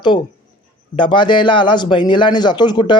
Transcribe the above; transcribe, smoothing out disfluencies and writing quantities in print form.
तो डबा द्यायला आलास बहिणीला आणि जातोस कुठं?